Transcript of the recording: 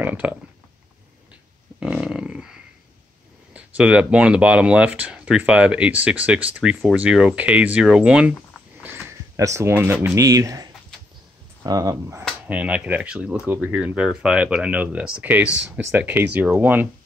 Right on top. So that one on the bottom left, 35866340K01. That's the one that we need. And I could actually look over here and verify it, but I know that that's the case. It's that K01.